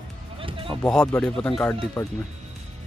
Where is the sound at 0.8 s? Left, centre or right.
Centre.